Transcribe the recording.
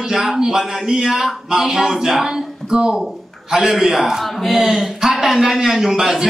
Wana nia They have mamoja. one goal. Haleluya. Amen. Hata ndani ya nyumba.